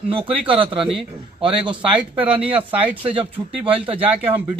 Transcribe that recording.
नौकरी करत रहनी और एगो साइट पे रहनी, आ साइट से जब छुट्टी भइल तो जाके हम।